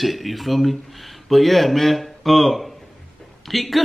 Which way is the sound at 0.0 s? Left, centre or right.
Centre.